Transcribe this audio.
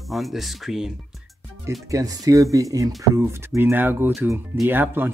On the screen. It can still be improved. We now go to the AppLauncher.